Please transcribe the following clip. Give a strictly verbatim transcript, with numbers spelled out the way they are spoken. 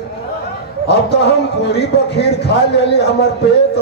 अब तो हम पूरी बखीर खा लेली, हमार पेट।